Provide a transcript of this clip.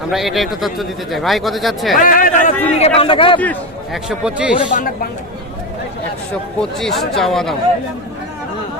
আমরা এটা একটু তথ্য দিতে চাই। ভাই, কত চাচ্ছে? 125, 125 চাওয়া দাম।